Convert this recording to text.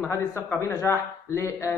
هذه الصفقة بنجاح.